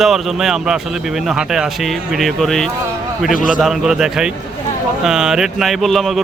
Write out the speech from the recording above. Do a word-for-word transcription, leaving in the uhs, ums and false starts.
দেওয়ার জন্যই আমরা আসলে বিভিন্ন হাটে আসি, ভিডিও করি, ভিডিওগুলো ধারণ করে দেখাই। রেট নাই বললাম।